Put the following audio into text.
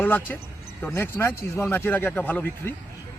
লাগছে। তো next match East Bengal ম্যাচের আগে একটা ভালো ভিক্টরি।